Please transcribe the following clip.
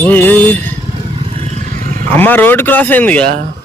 అమ్మ road cross అయిందిగా.